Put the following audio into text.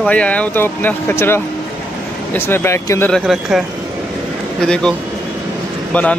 भाई आया हूँ तो अपना कचरा इसमें बैग के अंदर रख रखा है। ये देखो बनाना।